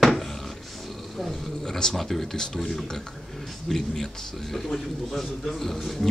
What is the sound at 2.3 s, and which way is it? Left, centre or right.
Speech, centre.